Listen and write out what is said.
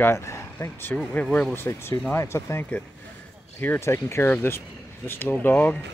Got, I think, two, we were able to stay 2 nights, I think, at here taking care of this little dog.